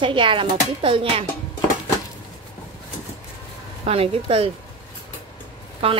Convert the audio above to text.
Sẽ ra là 1,4 kg nha. Con này ký tư. Con.